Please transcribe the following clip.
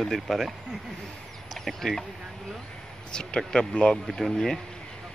নদীর পাড়ে একটি ছোট্ট একটা ব্লগ ভিডিও নিয়ে।